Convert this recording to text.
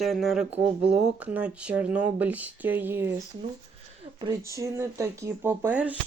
Енергоблок на Чорнобильській АЕС. Ну, причини такі. По-перше,